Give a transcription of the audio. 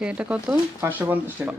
এটা কত? 550 টাকা।